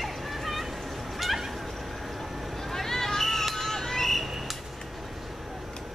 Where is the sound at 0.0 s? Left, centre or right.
Centre.